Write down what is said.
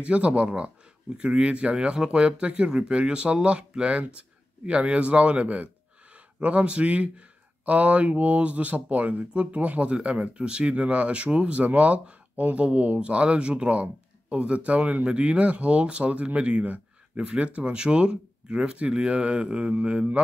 يتبرع، و create يعني يخلق ويبتكر، repair يصلح، plant يعني يزرع نبات. رقم 3، I was disappointed، كنت محبط الأمل، to see إن أنا أشوف، the not on the walls على الجدران، of the town المدينة، hall صالة المدينة، leaflet منشور، جرافيتي اللي هي.